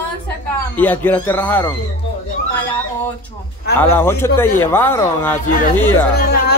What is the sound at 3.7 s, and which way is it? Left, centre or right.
Speech, centre.